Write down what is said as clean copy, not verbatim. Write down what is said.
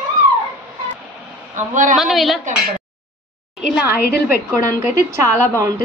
మనం ఇలా ఐడల్ పెట్టుకోవడానికి అయితే చాలా బాగుంటుంది.